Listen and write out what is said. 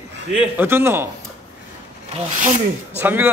예. 어떻노? 아, 3위. 3위가.